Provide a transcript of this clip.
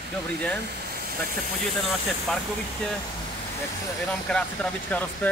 Dobrý den, tak se podívejte na naše parkoviště, jak nám krásně travička roste.